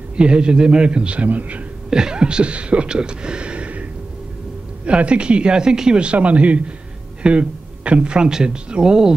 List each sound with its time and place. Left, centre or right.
0.1 s speech: right
1.9 s speech: centre
4.8 s speech: right